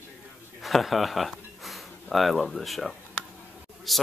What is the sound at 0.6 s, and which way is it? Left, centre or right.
Speech, centre.